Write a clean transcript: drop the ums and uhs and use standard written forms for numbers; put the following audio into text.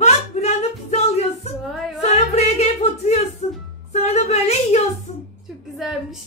Bak buradan da pizza alıyorsun. Vay vay. Sonra buraya gelip oturuyorsun. Sonra da böyle yiyorsun. Çok güzelmiş.